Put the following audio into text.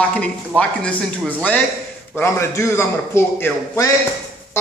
Locking this into his leg. What I'm going to do is I'm going to pull it away.